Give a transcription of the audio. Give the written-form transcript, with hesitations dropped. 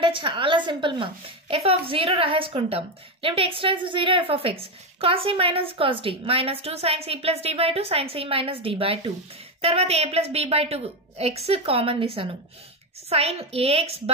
అంటే చాలా simple మా. F of zero రాసేసుకుంటాం. Limit x tends zero f of x, cos C minus cos D minus two sine C plus D by two sine C minus D by two. తర్వాత a plus b by two x common తీసాను, sign AX.